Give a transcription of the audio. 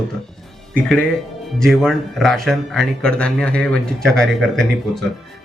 होतं. तिकडे जेवण, राशन आणि कडधान्य हे वंचितच्या कार्यकर्त्यांनी पोचवलं.